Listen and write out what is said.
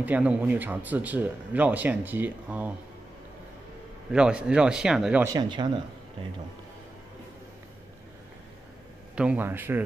电动工具厂自制绕线机哦，绕线的、绕线圈的这一种。东莞市。